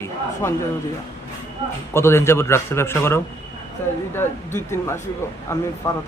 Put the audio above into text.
সঞ্জয় উড়িয়া। কতদিন যাবত ড্রাগসের ব্যবসা করো? স্যার, এটা 2-3 মাস হইব আমি পাড়া।